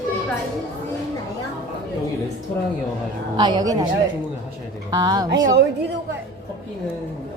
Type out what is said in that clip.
마실 수 있나요? 여기 레스토랑이어가지고 아, 여기는 안 돼. 음식 주문을 하셔야 되거든요. 아니 아, 음식. 어디로 가? 커피는.